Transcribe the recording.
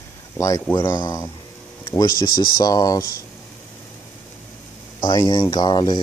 Like with Worcestershire sauce, onion, garlic.